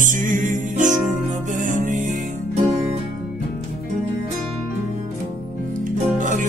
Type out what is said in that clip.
Σου να μπαίνει.